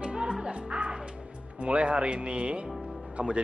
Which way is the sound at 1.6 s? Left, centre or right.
Right.